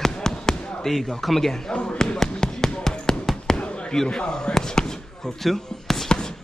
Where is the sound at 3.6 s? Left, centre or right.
Left.